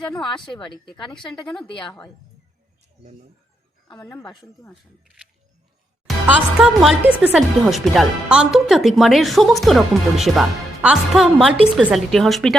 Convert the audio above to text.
যেন আসে বাড়িতে, কানেকশনটা যেন দেয়া হয়। আমার নাম বাসন্তী হাসান। আস্থা multi speciality hospital, আন্তর্জাতিক মানের সমস্ত রকম পরিষেবা। আস্থা multi speciality hospital.